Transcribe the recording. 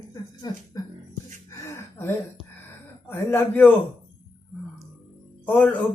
I love you. All of